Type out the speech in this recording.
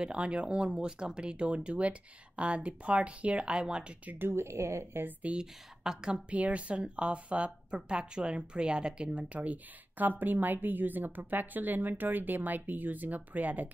It on your own. Most companies don't do it. The part here I wanted to do is the comparison of perpetual and periodic inventory. Company might be using a perpetual inventory, they might be using a periodic.